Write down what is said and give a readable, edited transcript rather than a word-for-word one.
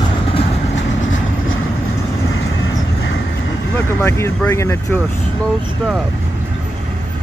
It's looking like he's bringing it to a slow stop.